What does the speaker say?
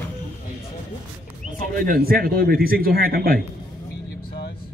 Sau đây nhận xét của tôi về thí sinh số 287.